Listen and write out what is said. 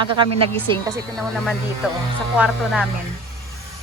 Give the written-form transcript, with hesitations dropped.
Aga kami nagising kasi tingnan mo naman dito, oh, sa kwarto namin.